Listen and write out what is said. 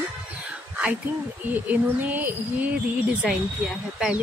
I think ये इन्होंने ये रीडिज़ाइन किया है। पहले।